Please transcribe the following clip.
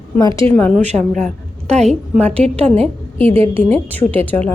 মাটির মানুষ আমরা, তাই মাটির টানে ঈদের দিনে ছুটে চলা।